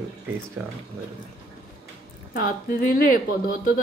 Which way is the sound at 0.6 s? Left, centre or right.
Centre.